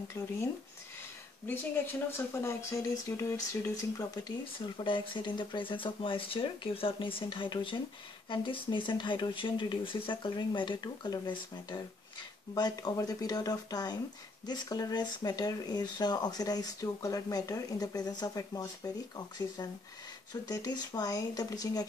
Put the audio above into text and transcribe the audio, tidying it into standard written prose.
Chlorine. Bleaching action of sulfur dioxide is due to its reducing properties. Sulfur dioxide in the presence of moisture gives out nascent hydrogen, and this nascent hydrogen reduces the coloring matter to colorless matter. But over the period of time, this colorless matter is oxidized to colored matter in the presence of atmospheric oxygen. So that is why the bleaching action